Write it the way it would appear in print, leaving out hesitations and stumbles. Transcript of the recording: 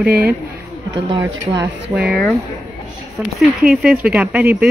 With the large glassware. Some suitcases. We got Betty Boop.